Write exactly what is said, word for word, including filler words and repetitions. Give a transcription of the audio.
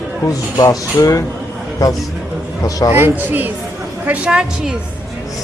Kuşbaşı, kas, kaşarı. And cheese. Kaşar cheese.